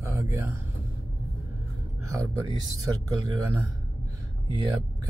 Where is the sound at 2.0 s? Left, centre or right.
Centre.